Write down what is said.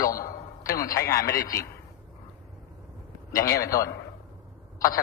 ลมซึ่งมันใช้งานไม่ได้จริง อย่างเงี้ยเป็นต้น เพราะฉะ